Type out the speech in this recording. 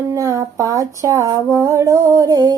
પાછા વળો રે.